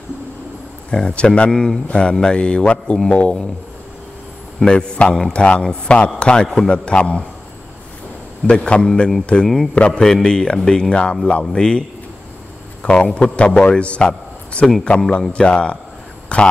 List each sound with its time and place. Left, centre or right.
0.8 s speech: centre
4.6 s speech: centre
8.5 s a man's voice: left
12.8 s speech: left
16.3 s a sound: left